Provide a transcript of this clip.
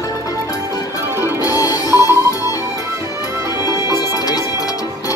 This is crazy.